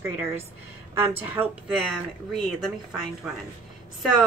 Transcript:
Graders to help them read. Let me find one. So